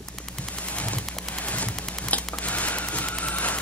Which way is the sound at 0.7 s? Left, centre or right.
Left.